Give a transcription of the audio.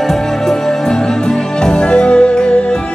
(no speech)